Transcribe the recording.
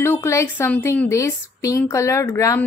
Look like something this pink colored gram.